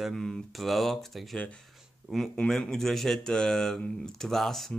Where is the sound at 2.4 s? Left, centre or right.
Centre.